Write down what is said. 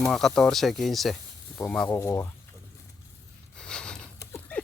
Mga 14, 15 po makukuha.